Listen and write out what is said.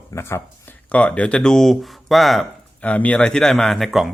นะครับ ก็เดี๋ยวจะดูว่ามีอะไรที่ได้มาในกล่อง